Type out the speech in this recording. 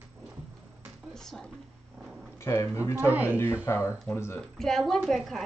This one. Okay, move your token and do your power. What is it? Draw one bird card.